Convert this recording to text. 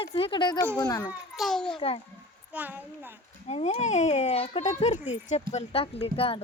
इकडे गप्प ना काय आणि कुठे फिरती? चप्पल टाकली का?